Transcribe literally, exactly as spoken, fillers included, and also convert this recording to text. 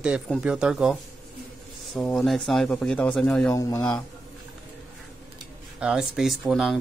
T F computer ko. So next na ipapakita ko sa inyo yung mga uh, space po ng